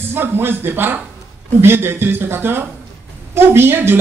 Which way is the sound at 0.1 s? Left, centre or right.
Right.